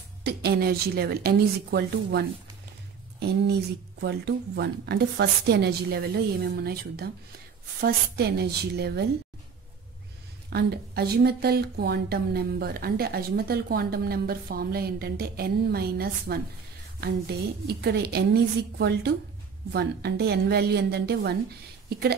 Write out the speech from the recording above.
Energy level n is equal to 1, n is equal to 1 అంటే first energy లెవెల్లో ఏమేమి ఉన్నాయో చూద్దాం. First energy level and azimuthal quantum number అంటే azimuthal quantum number formula ఏంటంటే n minus 1, అంటే ఇక్కడ n is equal to 1 అంటే n value ఎంతంటే 1. ఇక్కడ.